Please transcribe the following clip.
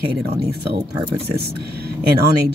On these soul purposes and on a